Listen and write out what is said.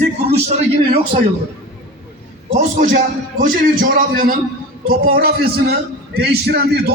Kuruluşları yine yok sayıldı. Koskoca, koca bir coğrafyanın topografyasını değiştiren bir